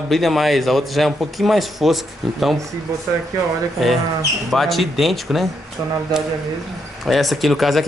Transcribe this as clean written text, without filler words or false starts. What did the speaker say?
Brilha mais, a outra já é um pouquinho mais fosca. Então, se botar aqui, ó, olha como bate idêntico, né? A tonalidade é a mesma. Essa aqui no caso é a que